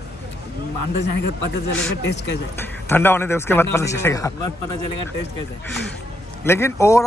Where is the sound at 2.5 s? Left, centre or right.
Centre.